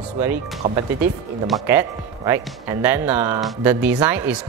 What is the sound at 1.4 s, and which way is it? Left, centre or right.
Speech, centre.